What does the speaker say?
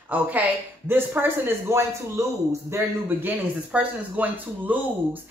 Okay, this person is going to lose their new beginnings. This person is going to lose